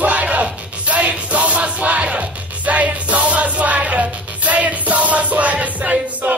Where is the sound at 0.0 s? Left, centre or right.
Right.